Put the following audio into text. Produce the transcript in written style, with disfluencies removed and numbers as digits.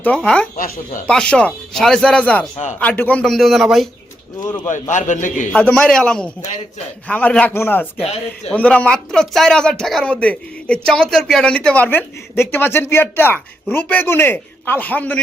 তো হ্যাঁ। 500 স্যার। 500, 4500। হ্যাঁ। আর একটু কম টম দেবো না ভাই? ওর ভাই, মারবেন নাকি? আর তো মাইরে আলামু। ডাইরেক্ট চাই। আমার রাখবো না আজকে। বন্ধুরা, মাত্র 4000 টাকার মধ্যে এই চমৎকার পেয়ারটা নিতে পারবেন। দেখতে পাচ্ছেন পেয়ারটা রূপে গুণে আলহামদুলিল্লাহ।